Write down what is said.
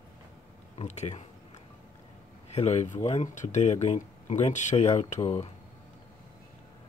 Okay. Hello everyone. Today I'm going to show you how to